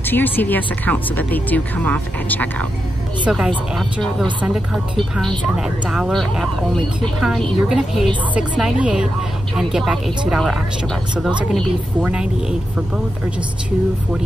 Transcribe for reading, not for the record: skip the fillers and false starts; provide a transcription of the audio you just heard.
To your CVS account so that they do come off at checkout. So guys, after those Send a Card coupons and that dollar app only coupon, you're gonna pay $6.98 and get back a $2 extra buck. So those are gonna be $4.98 for both, or just $2.48.